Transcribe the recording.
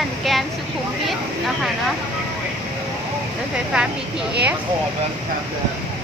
แกนสุขุมวิทนะคะเนาะ รถไฟฟ้า BTS.